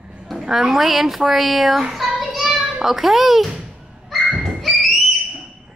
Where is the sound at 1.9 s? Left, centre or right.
Centre.